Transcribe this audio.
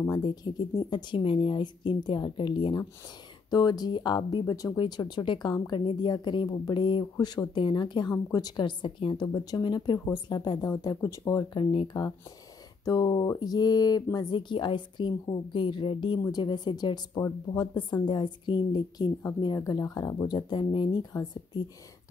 देखें कितनी अच्छी मैंने आइसक्रीम तैयार कर ली है ना। तो जी आप भी बच्चों को ये छोटे छोटे काम करने दिया करें, वो बड़े खुश होते हैं ना कि हम कुछ कर सकें, तो बच्चों में ना फिर हौसला पैदा होता है कुछ और करने का। तो ये मज़े की आइसक्रीम हो गई रेडी। मुझे वैसे जेट स्पॉट बहुत पसंद है आइसक्रीम, लेकिन अब मेरा गला ख़राब हो जाता है, मैं नहीं खा सकती।